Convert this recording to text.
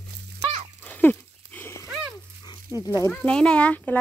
Nainay ha.